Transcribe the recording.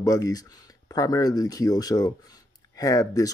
Buggies, primarily the Kyosho, have this